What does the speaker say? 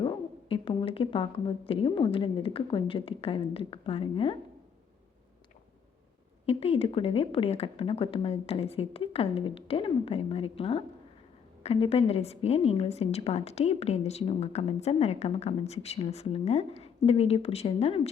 இப்போ உங்களுக்கே பார்க்கும்போது தெரியும், முதல்ல இருந்ததுக்கு கொஞ்சம் திக்காக வந்திருக்கு பாருங்கள். இப்போ இது கூடவே பொடியாக கட் பண்ண கொத்தமல்லி தழை சேர்த்து கலந்து விட்டுட்டு நம்ம பரிமாறிக்கலாம். கண்டிப்பாக இந்த ரெசிபியை நீங்களும் செஞ்சு பார்த்துட்டு எப்படி இருந்துச்சுன்னு உங்கள் கமெண்ட்ஸை மறக்காமல் கமெண்ட் செக்ஷனில் சொல்லுங்கள். இந்த வீடியோ பிடிச்சிருந்தால் நம்ம